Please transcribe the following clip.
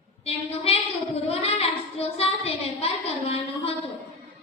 તેમનો હેતુ પૂર્વના રાષ્ટ્રો સાથે વેપાર કરવાનો હતો.